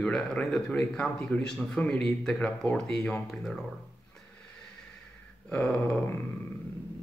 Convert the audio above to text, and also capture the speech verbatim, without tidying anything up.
Rrënjët e tyre i kanë pikërisht në fëmijëri tek raporti jonë prindëror. Ëm.